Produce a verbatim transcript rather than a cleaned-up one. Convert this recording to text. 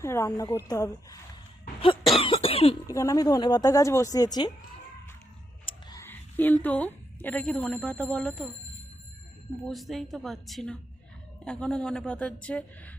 রান্না করতে হবে। এখানে আমি ধনে পাতা গাছ বসিয়েছি, কিন্তু এটা কি ধনে পাতা বলো তো? বুঝতেই তো পারছি না। এখনও ধনে পাতার যে।